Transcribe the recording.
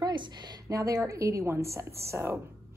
Price. Now they are 81 cents. So